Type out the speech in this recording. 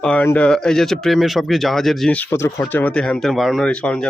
And এই যে হচ্ছে প্রেমের সব কিছু জাহাজের জিনিসপত্র খরচাপাতি হ্যান ত্যান বানানোর এই সরঞ্জাম।